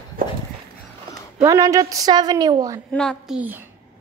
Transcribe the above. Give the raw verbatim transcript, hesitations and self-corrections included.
one hundred seventy-one, not the.